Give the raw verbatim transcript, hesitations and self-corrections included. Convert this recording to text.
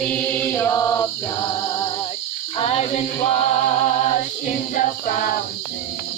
Of God. I've been washed in the fountain.